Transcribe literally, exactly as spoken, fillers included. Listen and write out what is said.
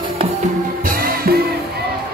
(no speech)